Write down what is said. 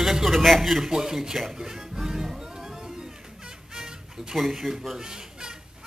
Let's go to Matthew, the 14th chapter, the 25th verse.